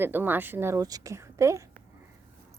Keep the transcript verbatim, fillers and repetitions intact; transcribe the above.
До Маші на ручки. Ходи.